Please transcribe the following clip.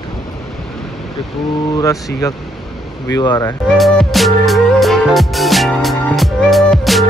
ये पूरा सी का व्यू आ रहा है।